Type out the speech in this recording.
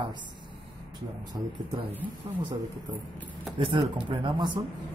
Pues vamos a ver qué trae, ¿no? Vamos a ver qué trae. Este lo compré en Amazon.